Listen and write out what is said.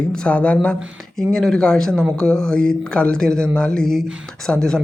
സാധാരണ ഇങ്ങനൊരു കാഴ്ച നമുക്ക് ഈ കടൽ തീരത്ത് നിന്നാൽ ഈ സന്ധ്യ.